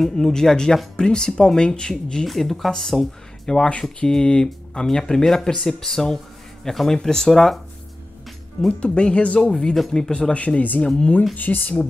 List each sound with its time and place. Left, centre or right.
0.0 s speech: centre
2.2 s speech: centre
3.5 s speech: left; by 7.6 s centre
8.5 s speech: centre
10.3 s speech: left
10.8 s speech: centre
11.3 s speech: left